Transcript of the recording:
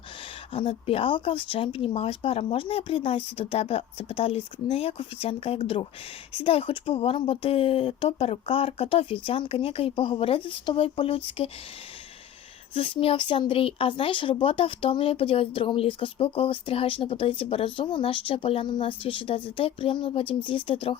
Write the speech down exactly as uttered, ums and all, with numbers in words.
А над піалка з чаєм піднімалась пара. "Можна я приєднаюся до тебе?" — запитала Лізка. Не як офіціантка, як друг. "Сідай, хоч поговоримо, бо ти то перукарка, то офіціантка, ніяка й поговорити з тобою по-людськи. Засміявся Андрій. А знаєш, робота втомлює, поділись другом Лізка. Спілку стригаєш на потилиці березу, вона ще поглянула на свій чудес, зате як приємно потім з'їсти трохи.